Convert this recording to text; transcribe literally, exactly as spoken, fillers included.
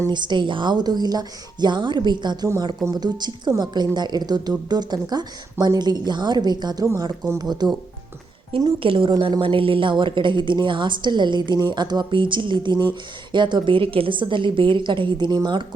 ನಿಷ್ಠೆ ಯಾವುದೂ ಇಲ್ಲ. ಯಾರು ಬೇಕಾದರೂ ಮಾಡ್ಕೊಬೋದು. ಚಿಕ್ಕ ಮಕ್ಕಳಿಂದ ಹಿಡಿದು ದೊಡ್ಡೋರ ತನಕ ಮನೇಲಿ ಯಾರು ಬೇಕಾದರೂ ಮಾಡ್ಕೊಬೋದು. ಇನ್ನು ಕೆಲವರು ನಾನು ಮನೇಲಿಲ್ಲ, ಹೊರಗಡೆ ಇದ್ದೀನಿ, ಹಾಸ್ಟೆಲಲ್ಲಿದ್ದೀನಿ ಅಥವಾ ಪಿ ಜಿಲಿದ್ದೀನಿ ಅಥವಾ ಬೇರೆ ಕೆಲಸದಲ್ಲಿ ಬೇರೆ ಕಡೆ ಇದ್ದೀನಿ, ಮಾಡ್ಕೊ.